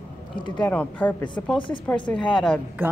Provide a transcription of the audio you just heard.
He did that on purpose. Suppose this person had a gun.